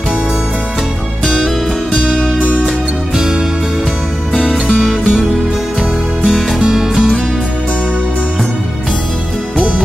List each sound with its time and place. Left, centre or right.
4.4 s music: centre
6.2 s music: centre